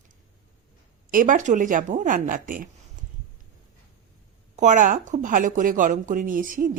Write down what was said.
এবার চলে যাব রান্নাতে। কড়া খুব ভালো করে গরম করে নিয়েছি।